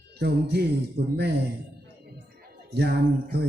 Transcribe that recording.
ตรงที่คุณแม่ ยานเคย